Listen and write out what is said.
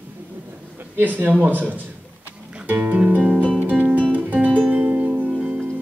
Песня о Моцарте.